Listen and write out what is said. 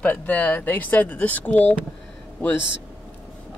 But they said that the school was